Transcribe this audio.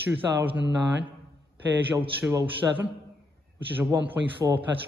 2009 Peugeot 207, which is a 1.4 petrol.